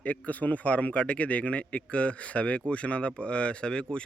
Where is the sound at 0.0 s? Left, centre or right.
Left.